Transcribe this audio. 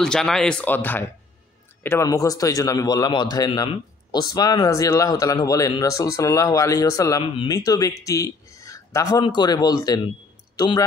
জানায়েজ অধ্যায়, এটা আমার মুখস্থ, এই জন্য আমি বললাম অধ্যায়ের নাম। ওসমান রাদিয়াল্লাহু তাআলা বলেন, রাসূল সাল্লাল্লাহু আলাইহি ওয়াসাল্লাম মৃত ব্যক্তি দাফন করে বলতেন, তোমরা